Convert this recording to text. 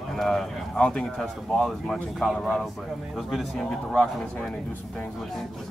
And I don't think he touched the ball as much in Colorado, but it was good to see him get the rock in his hand and do some things with it.